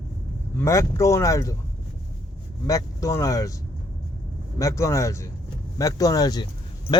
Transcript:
맥도날드, 맥도날드, 맥도날드, 맥도날드.